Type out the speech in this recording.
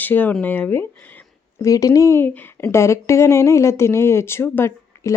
ఉన్నాయి అవి. వీటిని డైరెక్ట్గానైనా ఇలా తినేయచ్చు, బట్ ఇలా.